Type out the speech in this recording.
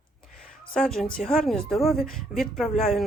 Саджанці гарні, здорові, відправляю.